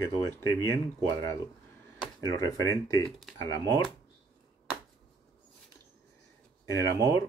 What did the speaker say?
Que todo esté bien cuadrado. En lo referente al amor, en el amor.